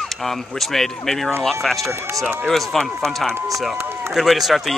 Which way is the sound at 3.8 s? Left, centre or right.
Right.